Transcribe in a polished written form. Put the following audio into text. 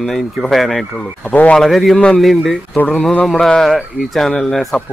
എനിക്ക് പറയാനായിട്ടുള്ളൂ. അപ്പോൾ വളരെയധികം നന്ദിയുണ്ട്. തുടർന്ന് നമ്മുടെ ഈ ചാനലിനെ സപ്പോർട്ട്.